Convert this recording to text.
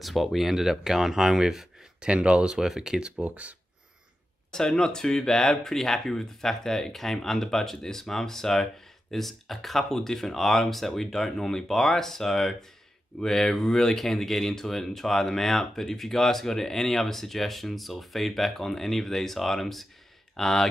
That's what we ended up going home with, $10 worth of kids' books. So not too bad. Pretty happy with the fact that it came under budget this month. So there's a couple different items that we don't normally buy, so we're really keen to get into it and try them out. But if you guys got any other suggestions or feedback on any of these items,